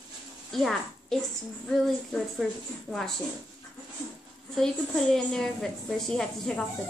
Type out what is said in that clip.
Yeah, it's really good for washing. So you can put it in there, but first you have to take off the